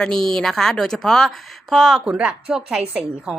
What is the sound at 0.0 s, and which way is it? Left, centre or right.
Speech, centre.